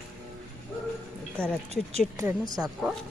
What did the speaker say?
ಈ ಥರ ಚುಚ್ಚಿಟ್ರೂ ಸಾಕು.